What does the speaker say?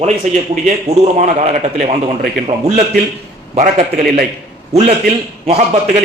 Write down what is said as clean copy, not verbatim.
கொலை செய்யக்கூடிய கொடூரமான காலகட்டத்திலே வாழ்ந்து கொண்டிருக்கின்றோம். உள்ளத்தில் பரக்கத்துகள் இல்லை, உள்ளத்தில் முஹப்பத்துகள்.